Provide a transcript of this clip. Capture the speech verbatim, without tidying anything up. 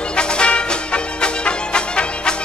(no speech)